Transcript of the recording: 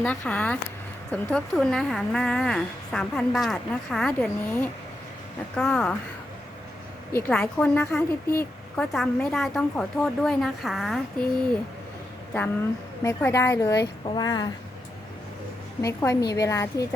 นะคะ สมทบทุนอาหารมา 3,000 บาทนะคะ เดือนนี้ แล้วก็ อีกหลายคนนะคะที่พี่ก็จำไม่ได้ต้องขอโทษด้วยนะคะ ที่ จำไม่ค่อยได้เลย เพราะว่า ไม่ค่อยมีเวลาที่จะ